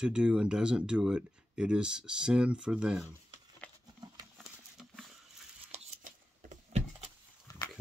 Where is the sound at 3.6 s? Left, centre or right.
Left.